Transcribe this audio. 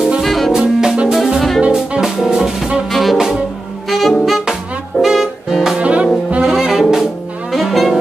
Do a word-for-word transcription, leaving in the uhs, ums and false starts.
(no speech)